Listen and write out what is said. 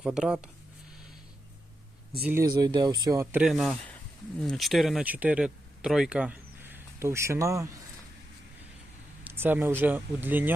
Квадрат. Залізо йде все 3 на 4 на 4 тройка товщина. Це ми вже удлиняли.